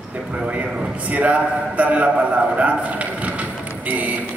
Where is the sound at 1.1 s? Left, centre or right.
Right.